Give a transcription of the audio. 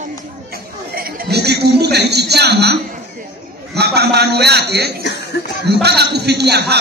Mkikumbuka hichi chama mapambano yake mpaka kufikia hapa.